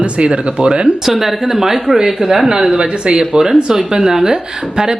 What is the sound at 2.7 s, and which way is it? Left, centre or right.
Speech, right.